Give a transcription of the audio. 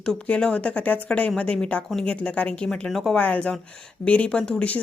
तूप केलं होतं का त्याच कढईमध्ये मी टाकून घेतलं, कारण की म्हटलं नको वायाला जाऊन. बेरी पण थोडीशी.